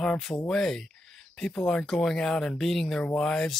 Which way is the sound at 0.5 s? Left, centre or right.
Centre.